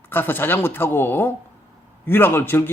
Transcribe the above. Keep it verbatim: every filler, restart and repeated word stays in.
가서 자전거 타고 유락을 즐기.